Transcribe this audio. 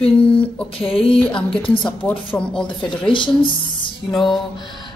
Been okay. I'm getting support from all the federations.